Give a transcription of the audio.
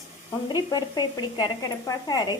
முந்திரி பருப்பை இப்படி கரகரப்பாக.